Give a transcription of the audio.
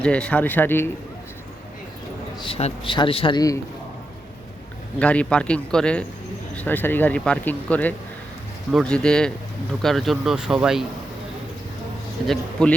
যে সারি সারি সারি সারি গাড়ি পার্কিং করে, সারি সারি গাড়ি পার্কিং করে মসজিদে ঢোকার জন্য সবাই যে পুলিশ।